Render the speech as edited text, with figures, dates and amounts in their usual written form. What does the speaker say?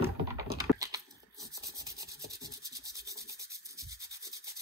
(no speech)